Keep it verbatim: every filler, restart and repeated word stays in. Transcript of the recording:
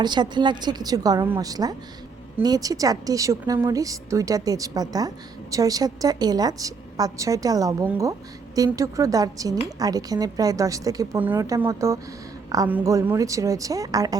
আর সাথে লাগছে কিছু গরম মশলা। নিয়েছি চারটি শুকনো মরিচ, দুইটা তেজপাতা, ছয় সাতটা এলাচ, পাঁচ ছয়টা লবঙ্গ, তিন টুকরো দারচিনি, আর এখানে প্রায় দশ থেকে পনেরোটা মতো গোলমরিচ রয়েছে। আর।